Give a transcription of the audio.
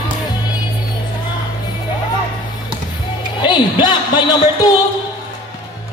Hey, block by number 2.